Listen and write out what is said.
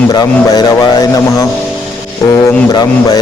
ब्रह्म भैरवाय नमः. ओम ब्रह्म.